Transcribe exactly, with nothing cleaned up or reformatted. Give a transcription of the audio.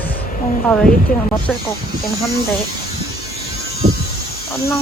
뭔가 웨이팅은 없을 것 같긴 한데.